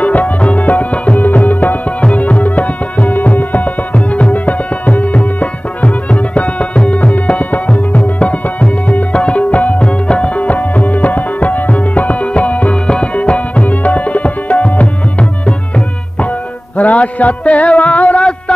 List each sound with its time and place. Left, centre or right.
0.0 s music: left
2.0 s music: left
9.8 s tabla: left
16.7 s music: left